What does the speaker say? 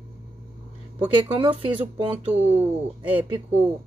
Porque como eu fiz o ponto picô.